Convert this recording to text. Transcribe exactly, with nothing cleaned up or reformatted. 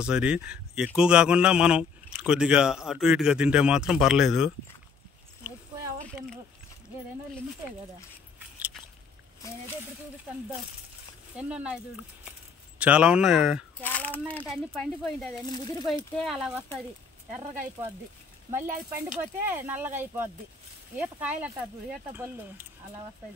సరే, ఎక్కువ కాకుండా మనం కొద్దిగా అటు ఇటుగా తింటే మాత్రం పర్లేదు. ఎక్కువ ఎవరు తినరు, ఏదైనా లిమిటే కదా. నేనైతే ఇప్పుడు చూపిస్తాను. ఎన్ని ఉన్నాయి చూడు, చాలా ఉన్నాయి. చాలా ఉన్నాయంటే అన్ని పండిపోయింది. అది అన్ని ముదిరిపోతే అలా వస్తుంది, ఎర్రగా అయిపోద్ది. మళ్ళీ అది పండిపోతే నల్లగా అయిపోద్ది. ఈత కాయలు అంటారు చూడు, ఈత పళ్ళు అలా వస్తుంది.